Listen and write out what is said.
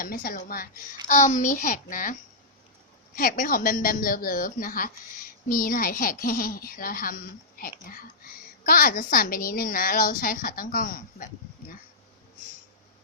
ไม่ slow มาก เออมีแท็กนะ แท็กเป็นของแบมแบมเลิฟเลิฟนะคะ มีหลายแท็ก เราทำแท็กนะคะ ก็อาจจะสั่นไปนิดนึงนะ เราใช้ขาตั้งกล้องแบบนะ